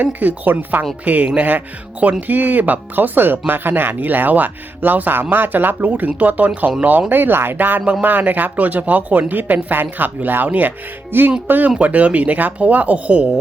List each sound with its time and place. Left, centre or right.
0.0 s speech: right
7.1 s speech: right